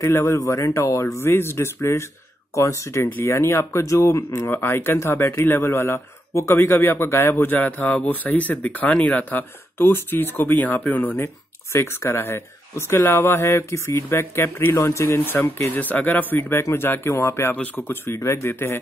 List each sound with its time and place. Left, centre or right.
0.0 s speech: left
11.7 s speech: left